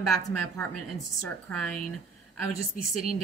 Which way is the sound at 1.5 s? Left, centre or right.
Centre.